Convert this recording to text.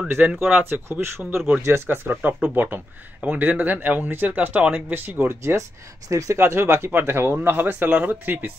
Design করা আছে, খুবই সুন্দর গর্জিয়াস কাজ করা top to bottom. এবং ডিজাইনটা দেখেন, এবং নিচের কাজটা অনেক বেশি গর্জিয়াস। স্লিভসে কাজ হবে, বাকি পার্ট দেখাবো। অন্য হবে, সেলার হবে 3 পিস।